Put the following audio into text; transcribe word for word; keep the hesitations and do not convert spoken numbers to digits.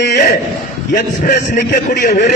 Express நிக்கக்கூடிய ஒரே.